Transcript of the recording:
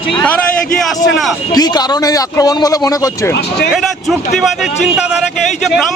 তারা এগিয়ে আসছে না। কি কারণে এই আক্রমণ বলে মনে করছেন? এটা যুক্তিবাদী চিন্তাধারাকে এই যে।